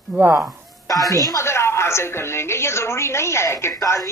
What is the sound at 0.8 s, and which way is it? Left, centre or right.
A woman's voice, left.